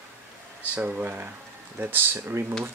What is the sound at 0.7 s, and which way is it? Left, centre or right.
Speech, right.